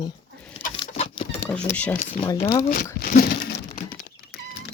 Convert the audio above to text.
Покажу зараз малявок.